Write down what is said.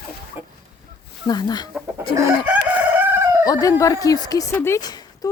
На, на. Це в мене один барківський сидить.